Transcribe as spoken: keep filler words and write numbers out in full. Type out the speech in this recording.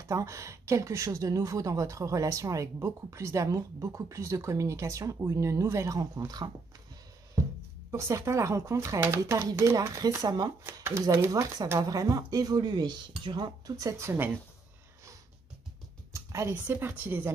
Quelque chose de nouveau dans votre relation avec beaucoup plus d'amour, beaucoup plus de communication ou une nouvelle rencontre. Pour certains, la rencontre, elle est arrivée là récemment et vous allez voir que ça va vraiment évoluer durant toute cette semaine. Allez, c'est parti les amis.